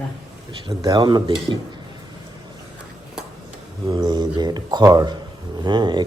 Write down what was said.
সেটা দাও, আমরা দেখি। যে এটা খড়, হ্যাঁ, এই।